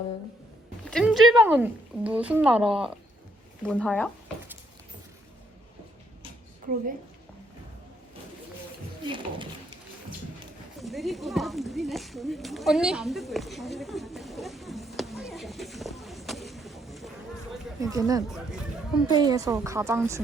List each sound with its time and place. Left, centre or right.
0.9 s speech: centre
9.0 s a woman's voice: centre
10.8 s a sound: centre
17.7 s a woman's voice: centre